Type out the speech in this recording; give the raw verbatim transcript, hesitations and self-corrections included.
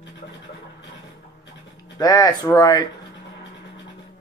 That's right.